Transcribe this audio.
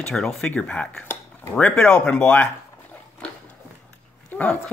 Turtle figure pack. Rip it open, boy. Oh, cool.